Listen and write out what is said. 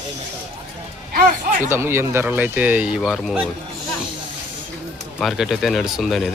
చూద్దాము ఏం ధరలు అయితే ఈ వారము మార్కెట్ అయితే నడుస్తుంది అనేది.